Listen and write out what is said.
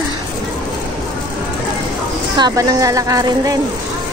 Haba ng lalakarin din.